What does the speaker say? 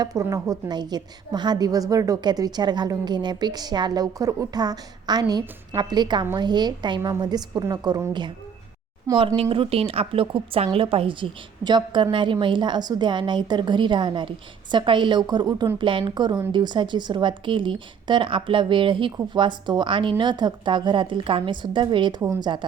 पूर्ण होत नाही आहेत. मग हा दिवसभर डोक्यात विचार घालून घेण्यापेक्षा लवकर उठा आणि आपले कामं हे टायमामध्येच पूर्ण करून घ्या. मॉर्निंग रुटीन आपलं खूप चांगलं पाहिजे. जॉब करणारी महिला असू द्या नाहीतर घरी राहणारी, सकाळी लवकर उठून प्लॅन करून दिवसाची सुरुवात केली तर आपला वेळही खूप वाचतो आणि न थकता घरातील कामेसुद्धा वेळेत होऊन जातात.